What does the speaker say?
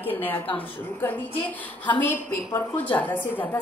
के नया काम शुरू कर दीजिए। हमें पेपर को ज़्यादा से ज़्यादा।